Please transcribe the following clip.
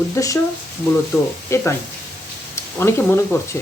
উদ্দেশ্য মূলত এটাই। অনেকে মনে করছে।